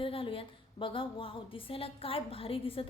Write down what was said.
घालूयात. बघा, वाव, दिसायला काय भारी दिसत.